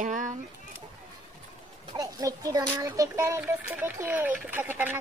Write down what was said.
हम। अरे मिट्टी ढोने वाला ट्रैक्टर है दोस्तों, देखिए कितना खतरनाक।